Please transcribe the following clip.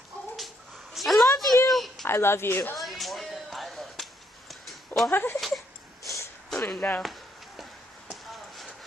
I love you. I love you. I love you too. What? I don't even know.